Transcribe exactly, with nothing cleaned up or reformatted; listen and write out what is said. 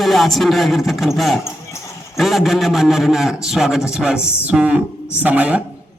ಆಸೀನರಾಗಿರ್ತಕ್ಕಂಥ ಎಲ್ಲ ಗಣ್ಯಮಾನ್ಯರನ್ನ ಸ್ವಾಗತಿಸುವ ಸು ಸಮಯ.